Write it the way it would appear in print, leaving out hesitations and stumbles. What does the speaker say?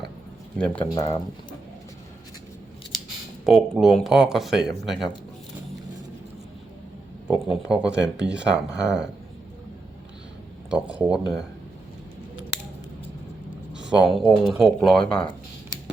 เลี่ยมกันน้ำ ปกหลวงพ่อเกษมนะครับ ปกหลวงพ่อเกษมปี35ต่อโค้ดเลย2 องค์600 บาท